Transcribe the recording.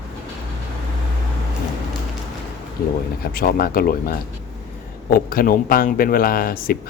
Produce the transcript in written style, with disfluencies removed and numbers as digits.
โรยนะครับ ชอบมากก็โรยมาก อบขนมปังเป็นเวลา